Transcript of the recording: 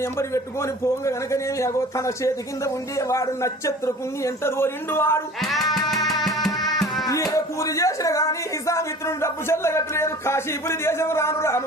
ఎంబడి పెట్టుకొని పోంగ గనకనేమి అగో తన చేతి కింద ఉండే వాడు నక్షత్రకుని ఎంట దోరిండు వాడు. ఏ కూలి చేసిన గాని విశ్వామిత్రుని డబ్బు చెల్లగట్టలేదు. కాశీపురి దేశం రాను రాను.